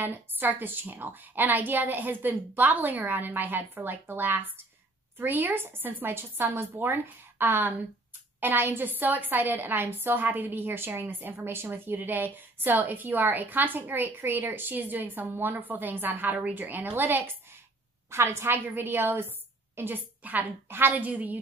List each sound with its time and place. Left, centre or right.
0.0 s a woman's voice: right